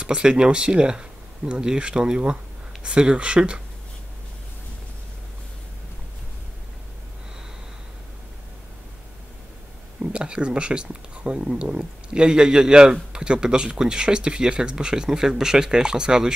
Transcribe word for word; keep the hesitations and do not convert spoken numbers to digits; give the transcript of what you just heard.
Последнее усилие. Я надеюсь, что он его совершит. Да, ферзь бэ шесть неплохой не было. Я, я, я, я хотел предложить конь шесть, эф е, ферзь бэ шесть. Ну, ферзь бэ шесть, конечно, сразу.